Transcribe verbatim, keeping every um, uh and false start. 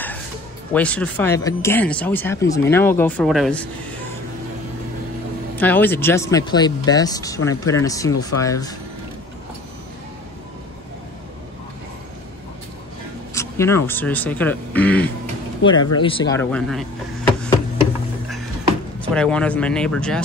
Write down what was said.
Wasted a five. Again, this always happens to me. Now I'll go for what I was... I always adjust my play best when I put in a single five. You know, seriously, I could've... Whatever, at least I got a win, right? That's what I wanted with my neighbor Jess.